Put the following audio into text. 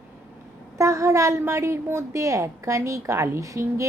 তাহার আলমারির মধ্যে একখানি কালীসিংহের।